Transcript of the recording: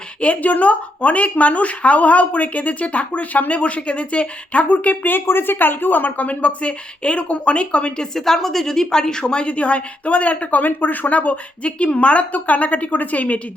এর জন্য অনেক মানুষ how how করে কেঁদেছে, ঠাকুরের সামনে বসে কেঁদেছে, ঠাকুরকে প্রে করেছে। কালকেও আমার কমেন্ট বক্সে এইরকম অনেক কমেন্ট এসেছে। তার মধ্যে যদি পারি, সময় যদি হয়, তোমাদের একটা কমেন্ট করে শোনাবো যে কি মারাত্মক কান্নাকাটি করেছে এই মেয়েটির।